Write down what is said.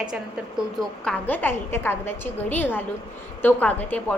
त्याच्यानंतर तो जो कागद आहे त्या कागदाची घडी घालून तो कागद या.